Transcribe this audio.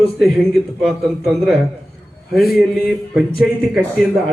ವ್ಯವಸ್ಥೆ ಹೆಂಗಿತ್ತಪ್ಪ ಅಂತಂದ್ರೆ, ಹಳ್ಳಿಯಲ್ಲಿ ಪಂಚಾಯಿತಿ ಕಟ್ಟಿಯಿಂದ.